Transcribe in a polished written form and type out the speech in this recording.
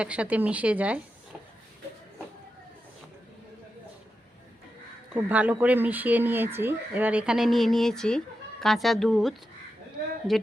একসাথে মিশে যায়। খুব ভালো করে মিশিয়ে নিয়েছি। এবার এখানে নিয়ে নিয়েছি কাঁচা দুধ।